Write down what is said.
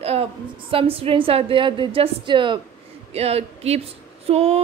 Some students are there, they just keep so